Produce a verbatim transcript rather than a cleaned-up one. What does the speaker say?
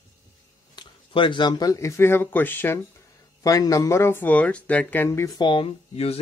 For example, if we have a question, find number of words that can be formed using